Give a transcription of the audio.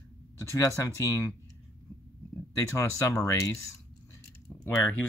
The 2017 Daytona Summer Race, where he was